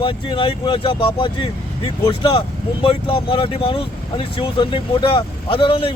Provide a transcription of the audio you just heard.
नाही कुणाच्या बापाची ही घोषणा मुंबईतला मराठी माणूस आणि शिवसैनिक मोठ्या आदराने.